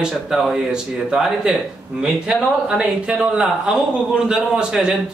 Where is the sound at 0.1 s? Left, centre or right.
Centre.